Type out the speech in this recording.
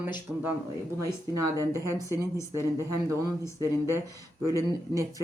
Buna istinaden de hem senin hislerinde hem de onun hislerinde böyle nefret.